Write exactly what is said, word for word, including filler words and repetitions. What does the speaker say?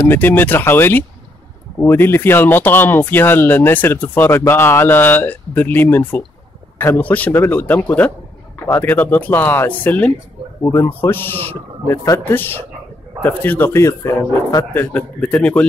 مئتين متر حوالي، ودي اللي فيها المطعم وفيها الناس اللي بتتفرج بقى على برلين من فوق. إحنا بنخش الباب اللي قدامكم ده، بعد كده بنطلع السلم وبنخش نتفتش تفتيش دقيق، يعني بتفتش بترمي كل.